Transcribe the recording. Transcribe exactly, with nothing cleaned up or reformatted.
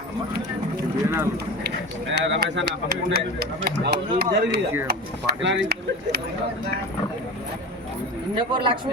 Ramesh అన్న పక్కకుండే. ఇంజపూర్ లక్ష్మి.